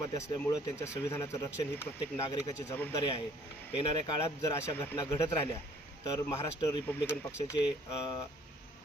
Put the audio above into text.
असल्यामुळं त्यांच्या संविधानाचं रक्षण ही प्रत्येक नागरिकाची जबाबदारी आहे. येणाऱ्या काळात जर अशा घटना घडत राहिल्या तर महाराष्ट्र रिपब्लिकन पक्षाचे